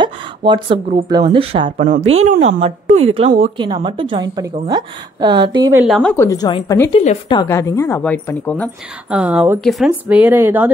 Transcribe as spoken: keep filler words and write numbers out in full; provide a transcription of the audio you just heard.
WhatsApp குரூப்பில் வந்து share பண்ணுவோம். வேணும்னா மட்டும் இதுக்கெல்லாம் ஓகேனா மட்டும் ஜாயின் பண்ணிக்கோங்க. தேவையில்லாமல் கொஞ்சம் ஜாயின் பண்ணிவிட்டு லெஃப்ட் ஆகாதீங்க, அதை அவாய்ட் பண்ணிக்கோங்க. ஓகே ஃப்ரெண்ட்ஸ், வேறு ஏதாவது.